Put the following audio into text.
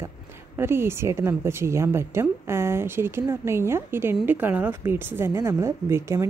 വളരെ ഈസി ആയിട്ട് നമുക്ക് ചെയ്യാൻ പറ്റും. ശരിക്കും എന്ന് പറഞ്ഞു കഴിഞ്ഞാൽ ഈ രണ്ട് colour of beads തന്നെ നമ്മൾ ഉപയോഗിക്കാൻ വേണ്ടി.